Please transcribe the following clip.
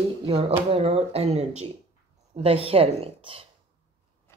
Your overall energy. The Hermit.